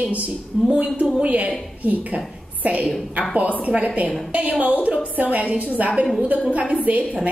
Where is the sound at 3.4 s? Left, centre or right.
Right.